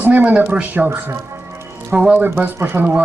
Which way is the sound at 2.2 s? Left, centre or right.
Right.